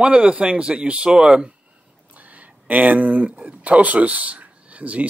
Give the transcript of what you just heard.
One of the things that you saw in Tosus is he